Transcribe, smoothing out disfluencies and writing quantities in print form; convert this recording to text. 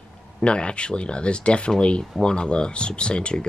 No, actually, no. There's definitely one other Super Saiyan 2